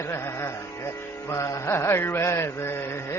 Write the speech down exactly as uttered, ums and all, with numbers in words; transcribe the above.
வாழ்வது.